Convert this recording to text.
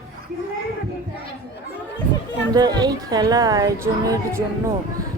বন্ধুরা, এই খেলা আয়োজনের জন্য।